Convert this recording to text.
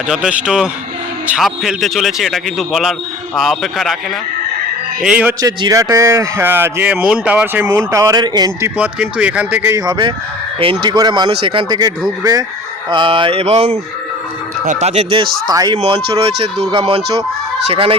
যথেষ্ট ছাপ ফেলতে চলেছে, এটা কিন্তু বলার অপেক্ষা রাখে না। এই হচ্ছে জিরাটের যে মুন টাওয়ার, সেই মুন টাওয়ারের এন্ট্রি পথ কিন্তু এখান থেকেই হবে। এন্ট্রি করে মানুষ এখান থেকে ঢুকবে এবং তাদের যে স্থায়ী মঞ্চ রয়েছে দুর্গা মঞ্চ, সেখানে।